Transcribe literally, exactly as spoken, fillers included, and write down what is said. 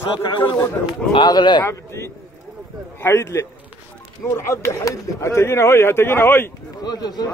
Caaqile. Cabdi Xaydle. Nuur Cabdi Xaydle. Ha tegina hoy, ha tegina hoy.